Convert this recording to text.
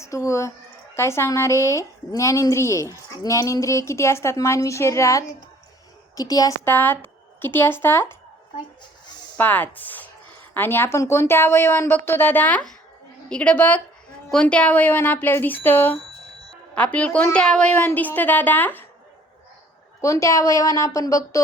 तू काय सांगणार आहे? ज्ञानेंद्रिये. ज्ञानेंद्रिये किती असतात मानवी शरीरात? किती असतात? किती असतात? पाच. आणि आपण कोणत्या अवयवान बघतो दादा? इकडे बघ, कोणत्या अवयवान आपल्याला दिसतं? आपल्याला कोणत्या अवयवान दिसतं दादा? कोणत्या अवयवान आपण बघतो?